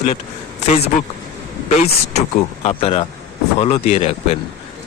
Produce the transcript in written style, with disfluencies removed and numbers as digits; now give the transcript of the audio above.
Sylhet Facebook পেজটুকু আপনারা follow দিয়ে রাখবেন।